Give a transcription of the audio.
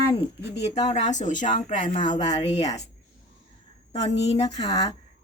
านยินดีต้อนรับสู่ช่อง Grandma Various ตอนนี้นะคะ